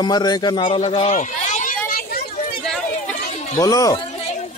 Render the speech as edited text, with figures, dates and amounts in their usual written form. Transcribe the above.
अमर रहे का नारा लगाओ, बोलो।